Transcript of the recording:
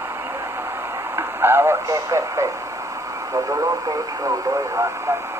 Ah, ok, perfetto. Modulante Y2 Oscar.